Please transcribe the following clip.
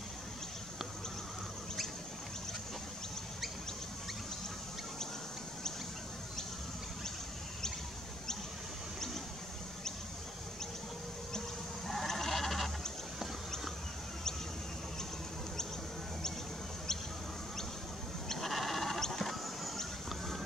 (no speech)